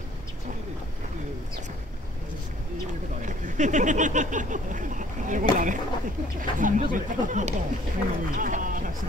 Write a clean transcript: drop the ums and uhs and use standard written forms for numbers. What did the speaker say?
いうことあれ。